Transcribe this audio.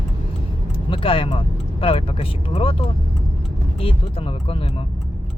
Вмикаємо правий показчик повороту, і тут ми виконуємо.